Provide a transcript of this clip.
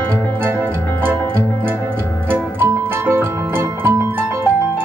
(no speech)